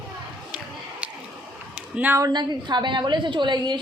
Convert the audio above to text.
না, ওর নাকি খাবে না বলে সে চলে গিয়েছিল।